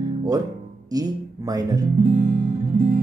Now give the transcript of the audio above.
और E minor.